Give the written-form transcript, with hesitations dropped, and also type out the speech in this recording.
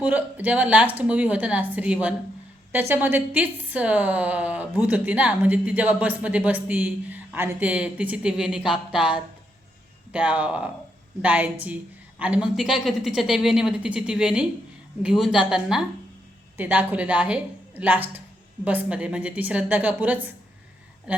जेव्हा last movie होतं ना स्त्री 1, त्याच्यामध्ये तीच भूत होती ना. म्हणजे ती जेव्हा बसमध्ये बसती आणि ते तिची ती वेणी कापतात त्या डायनची, आणि मग ती काय करते, तिच्या त्या वेणीमध्ये तिची ती वेणी घेऊन जाताना ते दाखवलेलं आहे लास्ट बसमध्ये. म्हणजे ती श्रद्धा कपूरच.